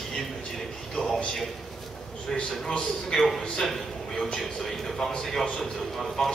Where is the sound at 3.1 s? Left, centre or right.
Centre.